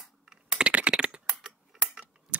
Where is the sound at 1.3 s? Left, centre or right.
Centre.